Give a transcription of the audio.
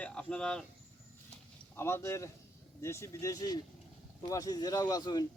আপনারা আমাদের দেশি বিদেশি প্রবাসী যেরাও আছেন।